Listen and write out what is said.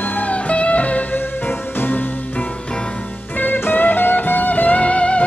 (no speech)